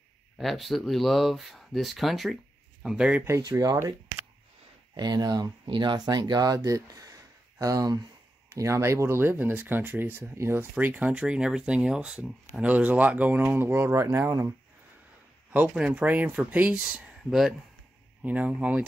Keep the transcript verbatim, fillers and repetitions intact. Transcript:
I absolutely love this country. I'm very patriotic. And, um, you know, I thank God that, um, you know, I'm able to live in this country. It's a, you know, a free country and everything else. And I know there's a lot going on in the world right now, and I'm hoping and praying for peace, but, you know, only